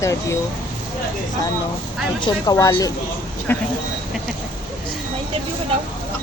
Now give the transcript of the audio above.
Interview sa ano, lechon kawali. May interview ko daw.